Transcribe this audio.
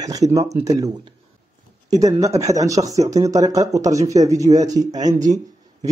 الخدمة انت الأول. إذا أبحث عن شخص يعطيني طريقة أترجم فيها فيديوهاتي عندي.